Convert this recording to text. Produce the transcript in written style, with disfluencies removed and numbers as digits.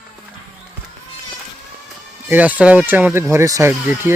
এই রাস্তাটা হচ্ছে আমাদের ঘরের সাইড দিয়ে, ঠিক।